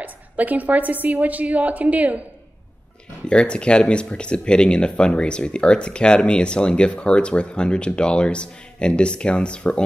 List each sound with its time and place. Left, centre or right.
0.0 s a woman's voice: right
3.3 s speech: left